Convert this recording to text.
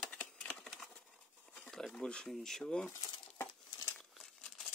Так, больше ничего.